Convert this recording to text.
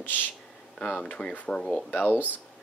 24 volt bells.